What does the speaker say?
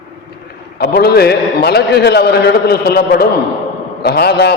அப்பொழுது மலக்குகள் அவர்களிடத்தில் சொல்லப்படும், ஹாதா.